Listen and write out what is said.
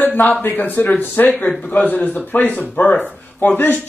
It not be considered sacred because it is the place of birth? For this